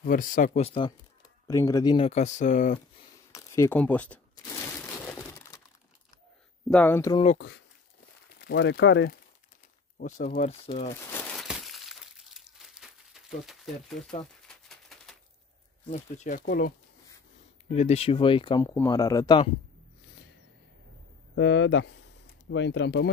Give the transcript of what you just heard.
Vărs sacul ăsta prin grădină ca să fie compost. Da, într-un loc oarecare o să vărs tot terciul ăsta. Nu știu ce e acolo. Vedeți și voi cam cum ar arăta. Da, va intra în pământ.